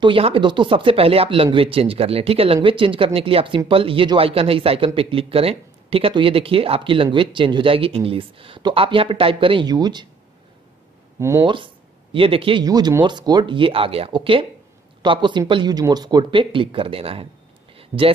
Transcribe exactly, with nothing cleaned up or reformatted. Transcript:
तो यहाँ पे दोस्तों सबसे पहले आप लैंग्वेज चेंज कर लें, ठीक है। लैंग्वेज चेंज करने के लिए आप सिंपल ये जो आइकन है इस आइकन पे क्लिक करें, ठीक है। तो ये देखिए आपकी लैंग्वेज चेंज हो जाएगी इंग्लिश। तो आप यहाँ पे टाइप करें यूज मोर्स, ये देखिए use Morse code ये आ गया, ओके। तो आपको simple use Morse code पे क्लिक कर देना है। जैसे।